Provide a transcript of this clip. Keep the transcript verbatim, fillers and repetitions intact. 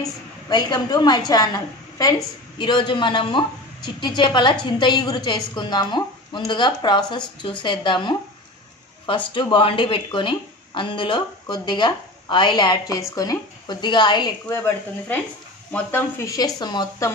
Welcome to my channel. Friends, ఈరోజు మనము చిట్టి చేపల చింత ఇగురు చేసుకుందాము. ముందుగా ప్రాసెస్ చూసేద్దాము. ఫస్ట్ బాండి పెట్టుకొని అందులో కొద్దిగా ఆయిల్ యాడ్ చేసుకొని, కొద్దిగా ఆయిల్ ఎక్కువే పడుతుంది ఫ్రెండ్స్. మొత్తం ఫిషెస్ మొత్తం.